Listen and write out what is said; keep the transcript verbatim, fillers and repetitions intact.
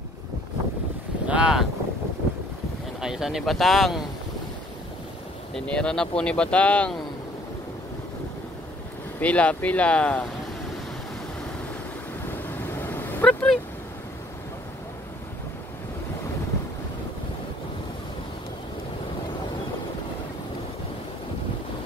Na. Yan, ayusan ni Batang. Tinira na po ni Batang. Pila, pila. Pri, pri.